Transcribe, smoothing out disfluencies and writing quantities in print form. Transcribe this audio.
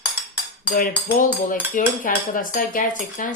Böyle bol bol ekliyorum ki arkadaşlar gerçekten.